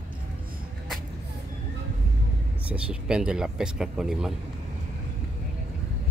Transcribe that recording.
Se suspende la pesca con imán.